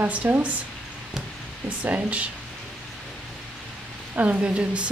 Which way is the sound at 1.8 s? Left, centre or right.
Right.